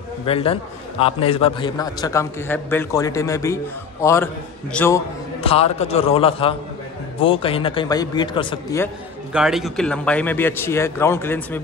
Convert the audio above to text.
Well done, आपने इस बार भाई अपना अच्छा काम किया है बिल्ड क्वालिटी में भी, और जो थार का जो रोला था वो कहीं ना कहीं भाई बीट कर सकती है गाड़ी, क्योंकि लंबाई में भी अच्छी है, ग्राउंड क्लियरेंस में।